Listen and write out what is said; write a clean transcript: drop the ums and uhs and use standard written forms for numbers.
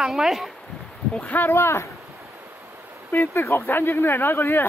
ลังไหม ผมคาดว่า ปีนตึกของฉันยังเหนื่อยน้อยกว่านี้